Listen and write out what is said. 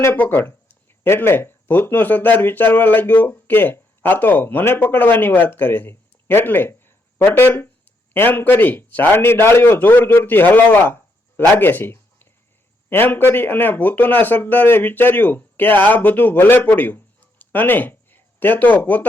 પકડ. એટલે ભૂતનો સરદાર વિચારવા લાગ્યો કે આ તો મને પકડવાની વાત કરે છે. એટલે પટેલ એમ કરી ઝાડની ડાળીઓ જોર જોરથી હલાવવા લાગે છે. એમ કરી અને ભૂતોના સરદારે વિચાર્યું કે આ બધું ભલે પડ્યું અને તે તો પોતા.